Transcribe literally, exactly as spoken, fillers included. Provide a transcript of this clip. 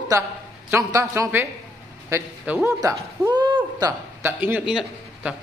Ta chong ta chong pe. Ta u ta u ta ta ingat ingat ta.